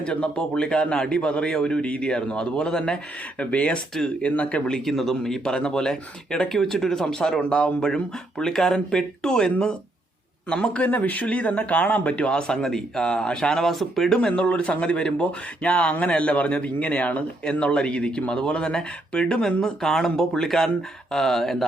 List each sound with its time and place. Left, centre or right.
0.0 s a man's voice: left
3.3 s speech: left
4.7 s speech: centre
10.8 s a man's voice: left
13.5 s speech: centre
14.2 s a man's voice: left
17.4 s a man's voice: left; by 21.6 s centre